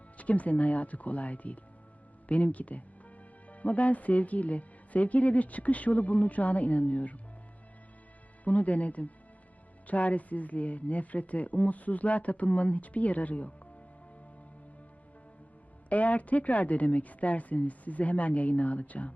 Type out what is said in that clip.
Hiç kimsenin hayatı kolay değil. Benimki de. Ama ben sevgiyle, sevgiyle bir çıkış yolu bulunacağına inanıyorum. Bunu denedim. Çaresizliğe, nefrete, umutsuzluğa tapınmanın hiçbir yararı yok. Eğer tekrar denemek isterseniz sizi hemen yayına alacağım.